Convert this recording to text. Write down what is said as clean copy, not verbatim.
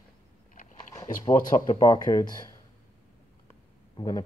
It's brought up the barcode. I'm going to